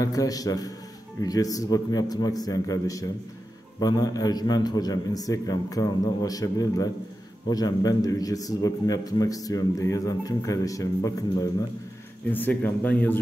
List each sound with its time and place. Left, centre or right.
0.0 s a man's voice: centre